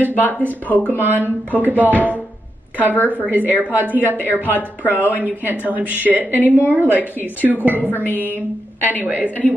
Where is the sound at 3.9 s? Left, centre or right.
Left.